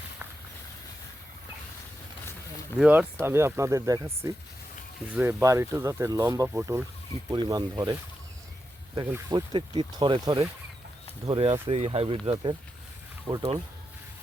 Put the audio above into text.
Viewers, আমি আপনাদের দেখাচ্ছি যে বাড়িটু জাতের লম্বা পটল কি পরিমাণ ধরে। দেখেন, প্রত্যেকটি থরে থরে ধরে আছে এই হাইব্রিড জাতের পটল।